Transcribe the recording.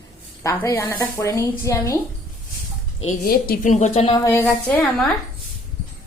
তাড়াতাড়ি রান্নাটা করে নিয়েছি আমি। এই যে টিফিন গোছানো হয়ে গেছে আমার।